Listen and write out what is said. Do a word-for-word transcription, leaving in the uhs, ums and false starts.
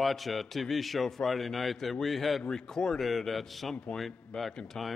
Watch a T V show Friday night that we had recorded at some point back in time.